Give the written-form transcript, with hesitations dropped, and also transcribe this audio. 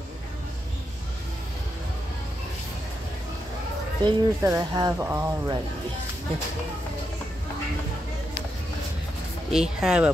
Figures that I have already. They have a